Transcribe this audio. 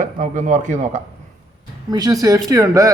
നമുക്കൊന്ന് വർക്ക് ചെയ്ത് നോക്കാം. മെഷീൻ സേഫ്റ്റി ഉണ്ട്.